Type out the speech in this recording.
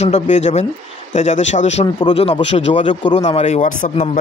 পেয়ে যাবেন। তাই যাদের সাজেশন প্রয়োজন অবশ্যই যোগাযোগ করুন আমার এই হোয়াটসঅ্যাপ নাম্বার।